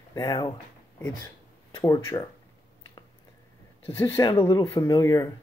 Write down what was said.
Now it's torture. Does this sound a little familiar?